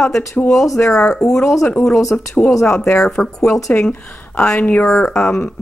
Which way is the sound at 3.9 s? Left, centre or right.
Left.